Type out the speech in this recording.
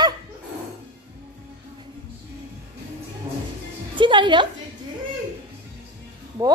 去哪里了？